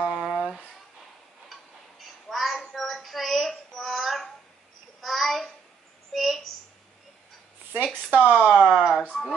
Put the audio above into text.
One, two, three, four, five, six. Six stars.